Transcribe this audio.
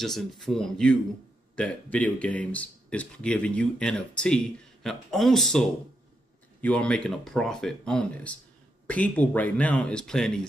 Just inform you that Videogames is giving you NFT, and also you are making a profit on this. People right now is playing these.